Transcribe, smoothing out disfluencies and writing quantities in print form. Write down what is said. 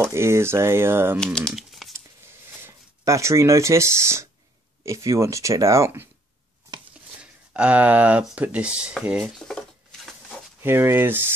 Is a battery notice, if you want to check that out. Put this here. Here is